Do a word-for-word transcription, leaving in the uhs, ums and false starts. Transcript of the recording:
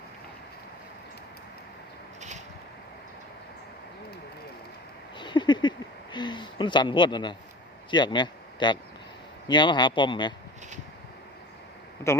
มันสั่นพวดนั่นนะเชือกไหมจาก เงียมาหาป้อมไหม มันต้อง